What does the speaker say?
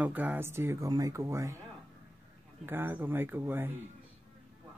God still gonna make a way. God gonna make a way.